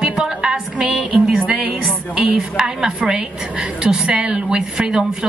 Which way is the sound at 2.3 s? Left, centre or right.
Centre.